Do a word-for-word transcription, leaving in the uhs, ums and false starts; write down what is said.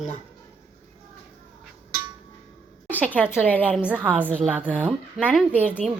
Şəkər çörəklərimizi hazırladım. Mənim verdiyim